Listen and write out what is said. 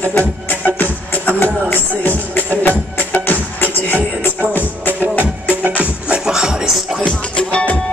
I'm lovesick. Get your head spun like my heart is quick.